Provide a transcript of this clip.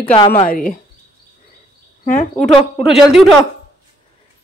काम आ रही है। हैं? उठो उठो, जल्दी उठो।